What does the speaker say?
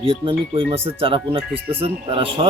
ভিয়েতনামি কই মাছের চারাপোনা খুঁজতেছেন তারা।